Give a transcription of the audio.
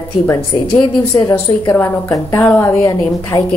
બનશે. જે દિવસે રસોઈ કરવાનો કંટાળો આવે અને એમ થાય કે